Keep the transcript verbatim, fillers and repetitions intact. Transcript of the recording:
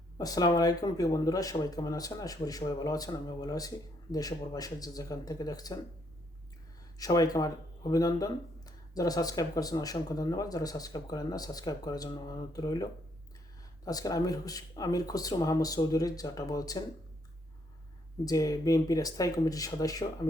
আসসালামু আলাইকুম প্রিয় বন্ধুরা, সবাই কেমন আছেন? আশা করি সবাই ভালো আছেন। আমিও ভালো আছি। দেশ ও প্রবাসের যে যেখান থেকে দেখছেন সবাইকে আমার অভিনন্দন। যারা সাবস্ক্রাইব করেছেন অসংখ্য ধন্যবাদ। যারা সাবস্ক্রাইব করেন না, সাবস্ক্রাইব করার জন্য অনুরোধ রইল। আজকের আমির আমির খসরু মাহমুদ চৌধুরী যেটা বলছেন যে বিএনপির স্থায়ী কমিটির সদস্য।